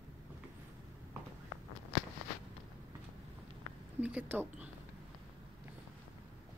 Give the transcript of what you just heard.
มีกระจก